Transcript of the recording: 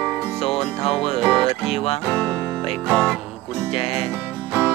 โซนทาวเวอร์ที่หวังไปของกุญแจ